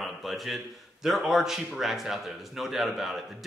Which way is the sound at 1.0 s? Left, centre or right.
Centre.